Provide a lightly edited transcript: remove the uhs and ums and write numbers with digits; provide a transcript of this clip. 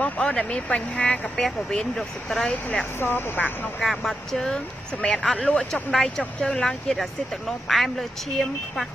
បងប្អូនដែលមានបញ្ហាកាពះពោះវៀនរោគស្ត្រីធ្លាក់សពិបាកក្នុងការបត់ជើងសម្រាប់អត់លក់ចុកដៃចុកជើងឡើងជាតិអាស៊ីតទឹកនោមផ្អែមលើឈាមខ្វះ។